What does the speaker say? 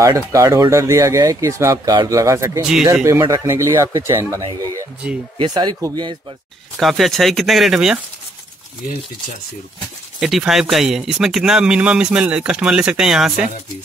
Card holder दिया गया है कि इसमें आप कार्ड लगा सकें। इधर पेमेंट रखने के लिए आपकी चैन बनाई गई है जी। ये सारी खूबियां इस पर। काफी अच्छा है। कितने का रेट है भैया? ये 85 रुपए। 85 का ही है। इसमें कितना मिनिमम इसमें कस्टमर ले सकते हैं यहाँ से?